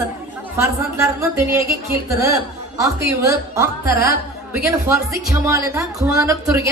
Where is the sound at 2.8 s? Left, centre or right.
Centre.